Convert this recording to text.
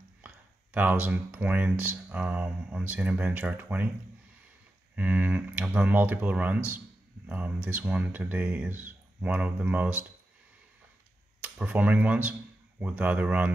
Thousand points on Cinebench R20. I've done multiple runs. This one today is one of the most performing ones, with the other run